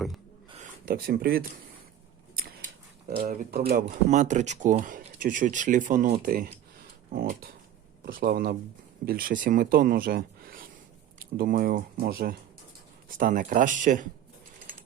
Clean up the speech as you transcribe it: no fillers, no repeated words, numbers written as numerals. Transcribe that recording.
Так, всім привіт. Відправляв матричку чуть-чуть шліфанути. От. Пройшла вона більше 7 тонн уже. Думаю, може, стане краще.